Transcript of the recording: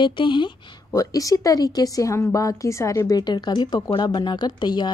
लेते हैं। और इसी तरीके से हम बाकी सारे बैटर का भी पकौड़ा बनाकर तैयार।